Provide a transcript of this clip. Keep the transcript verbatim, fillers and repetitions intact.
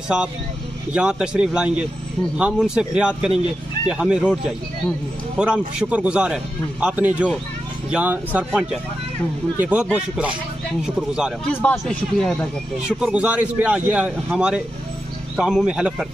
साहब यहाँ तशरीफ़ लाएंगे, हम उनसे फरियाद करेंगे कि हमें रोड चाहिए और हम शुक्रगुजार हैं अपने जो यहाँ सरपंच है, उनके बहुत बहुत शुक्र शुक्रगुजार हैं। किस बात पे शुक्रिया अदा करते हैं? शुक्रगुजार इस पे, ये हमारे कामों में हेल्प करते।